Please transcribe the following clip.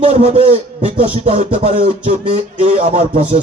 সুন্দরভাবে বিকশিত হতে পারে, ওই জন্য এই আমার প্রচেষ্টা।